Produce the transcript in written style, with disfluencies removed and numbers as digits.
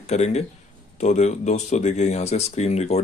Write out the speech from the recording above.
करेंगे तो दोस्तों देखिए यहाँ से स्क्रीन रिकॉर्ड।